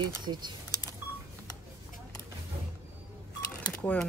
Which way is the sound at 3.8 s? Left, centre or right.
Centre.